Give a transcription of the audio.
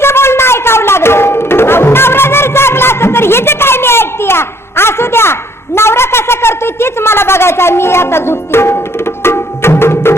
बोलणं ऐकावं लागलं. अहो, नवरा जर चांगला असेल तर हेच काय मी ऐकते या. असू द्या, नवरा कसा करतोय तेच मला बघायचं आहे. मी आता झोपते.